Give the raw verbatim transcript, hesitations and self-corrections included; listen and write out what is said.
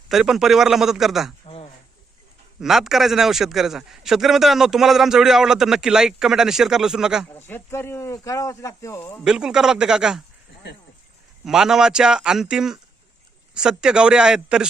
तरी पण परिवाराला मदत करता. हो. नाद करायचं नाही हो शेतकऱ्याचा. शेतकरी मित्रांनो, तुम्हाला जर आमचा व्हिडिओ आवडला तर नक्की लाईक, कमेंट आणि शेअर करायला विसरू नका. आता शेतकरी करावंच लागते हो. बिलकुल करावं लागते काका. मानवाच्या अंतिम सत्य गौरे आहेत तरी.